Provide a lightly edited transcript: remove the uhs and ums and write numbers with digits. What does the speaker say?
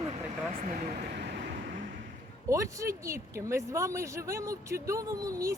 Ми прекрасні люди. Отже, дітки, ми з вами живемо в чудовому місті.